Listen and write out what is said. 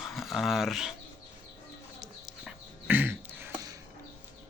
আর।